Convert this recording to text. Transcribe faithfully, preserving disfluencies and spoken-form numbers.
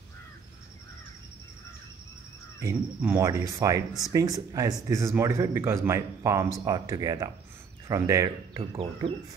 In modified Spinks, as this is modified because my palms are together. From there to go to